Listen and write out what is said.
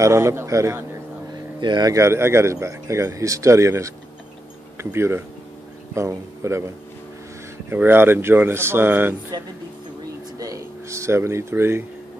Out on the patio. Yeah, I got it. I got his back. I got it. He's studying his computer, phone, whatever. And we're out enjoying the sun. 73 today. 73.